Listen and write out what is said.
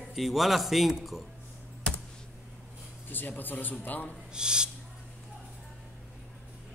Igual a 5. Que se ha puesto el resultado, ¿no?